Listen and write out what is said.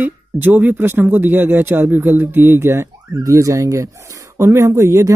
जो भी प्रश्न हमको दिया गया, चार विकल्प दिए जाएंगे, उनमें हमको ये ध्यान।